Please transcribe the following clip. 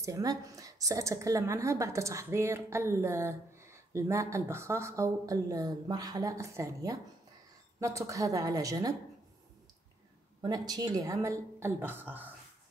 الاستعمال سأتكلم عنها بعد تحضير الماء البخاخ أو المرحلة الثانية. نترك هذا على جنب ونأتي لعمل البخاخ.